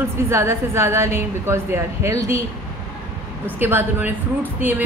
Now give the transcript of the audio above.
भी ज़्यादा से ज़्यादा लें because they are healthy. उसके बाद उन्होंने फ्रूट्स दिए हुए।